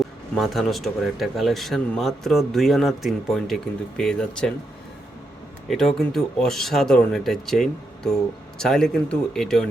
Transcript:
মাথা নষ্ট করে একটা কালেকশন, মাত্র 2 আনা 3 পয়েন্টে কিন্তু পেয়ে যাচ্ছেন। এটাও কিন্তু অসাধারণ একটা চেইন, তো চাইলে কিন্তু এটাও।